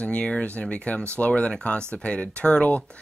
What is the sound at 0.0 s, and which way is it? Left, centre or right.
Speech, left.